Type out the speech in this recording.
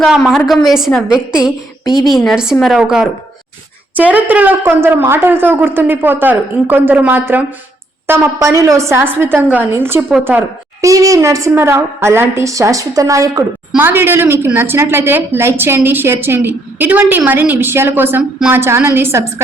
మార్గం వేసిన వ్యక్తి పివి నరసింహారావు గారు. చరిత్రలో కొందరు మాటలతో గుర్తుండిపోతారు, ఇంకొందరు మాత్రం తమ పనిలో శాశ్వతంగా నిలిచిపోతారు. పివి నరసింహారావు అలాంటి శాశ్వత నాయకుడు. మా వీడియోలు మీకు నచ్చినట్లయితే లైక్ చేయండి, షేర్ చేయండి. ఇటువంటి మరిన్ని విషయాల కోసం మా ఛానల్ని సబ్స్క్రైబ్.